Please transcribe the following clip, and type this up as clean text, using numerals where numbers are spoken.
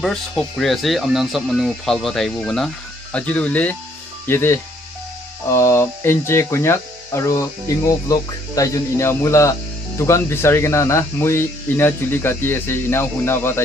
First hope kuri ase apni khan sob manu bhal pa thakibo koina. Aji tu hoile yate NJ Konyak aro Ingo Vlog taijun ena moi la dukan bisari kena na, moi ena chuli kati ase, ena huna pa tai.